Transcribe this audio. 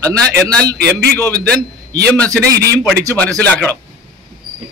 എന്നാൽ MV Govindan EMSനെ ഇനിയും പഠിച്ച് മനസ്സിലാക്കണം.